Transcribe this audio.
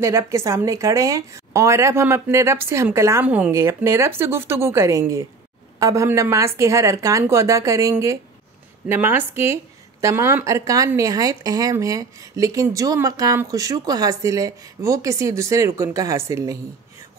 रब के सामने खड़े हैं और अब हम अपने रब से हम कलाम होंगे, अपने रब से गुफ्तगू करेंगे। अब हम नमाज के हर अरकान को अदा करेंगे। नमाज के तमाम अरकान निहायत अहम हैं, लेकिन जो मकाम खुशू को हासिल है वो किसी दूसरे रुकन का हासिल नहीं।